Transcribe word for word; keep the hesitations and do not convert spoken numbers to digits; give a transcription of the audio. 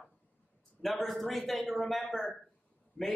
Number three thing to remember, make